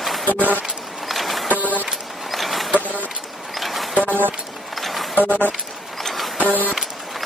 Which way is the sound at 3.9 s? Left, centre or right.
Left.